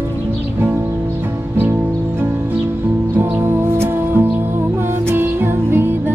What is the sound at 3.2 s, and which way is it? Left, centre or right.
Music, right.